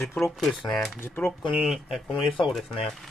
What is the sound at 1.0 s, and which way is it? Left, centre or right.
Speech, left.